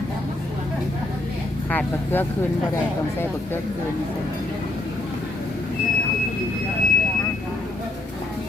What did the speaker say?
ขาดบักเขือคืนบ่ได้ต้องใส่บักเขือคืนใส่